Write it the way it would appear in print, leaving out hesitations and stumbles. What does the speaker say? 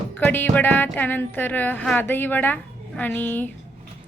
कढी वडा, त्यानंतर हा दहीवडा आणि.